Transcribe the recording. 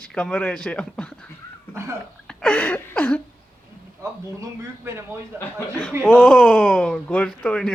Kameraya şey yapma. Abi burnum büyük benim, o yüzden acımıyor. Oo, golfte oynuyor.